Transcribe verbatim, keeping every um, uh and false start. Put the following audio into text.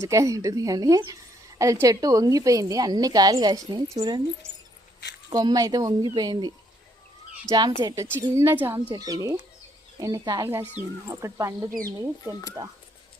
పుచ్చకాయ తింటుంది కానీ అది చెట్టు వంగిపోయింది. అన్ని కాయలు కాసినాయి చూడండి. కొమ్మ అయితే వంగిపోయింది. జామ చెట్టు, చిన్న జామ చెట్టు ఇది. ఎన్ని కాయలు కాసినాయి. ఒకటి పండుతుంది, తెంపుతా.